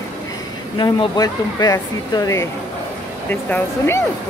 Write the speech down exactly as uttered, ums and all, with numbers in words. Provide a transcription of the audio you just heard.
Nos hemos vuelto un pedacito de, de Estados Unidos.